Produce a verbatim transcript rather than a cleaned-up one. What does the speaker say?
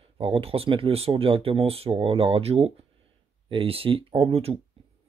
On va retransmettre le son directement sur la radio et ici en Bluetooth.